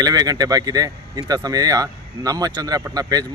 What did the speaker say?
ಕೆಲವೇ ಗಂಟೆ ಬಾಕಿದೆ. ಇಂಥ ಸಮಯ ನಮ್ಮ ಚನ್ನರಾಯಪಟ್ಟಣ ಪೇಜ್.